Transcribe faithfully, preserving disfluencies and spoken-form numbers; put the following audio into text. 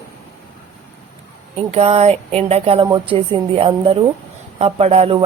ఇంకా ఎండాకాలం వచ్చేసింది, అందరూ అప్పడాలు.